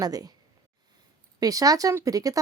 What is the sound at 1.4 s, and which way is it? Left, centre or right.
Speech, right.